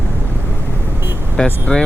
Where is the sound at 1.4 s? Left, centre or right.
Centre.